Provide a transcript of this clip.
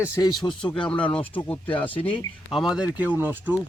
সেই শস্যকে আমরা নষ্ট করতে আসিনি, আমাদের কেউ নষ্টও।